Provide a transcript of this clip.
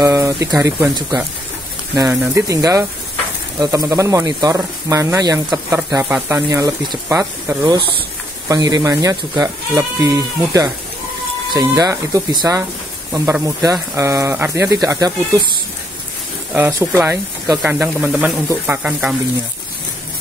3 ribuan juga. Nah, nanti tinggal teman-teman monitor mana yang keterdapatannya lebih cepat, terus pengirimannya juga lebih mudah, sehingga itu bisa mempermudah, artinya tidak ada putus supply ke kandang teman-teman untuk pakan kambingnya.